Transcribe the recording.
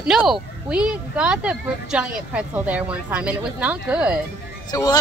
No, we got the giant pretzel there one time, and it was not good. So we'll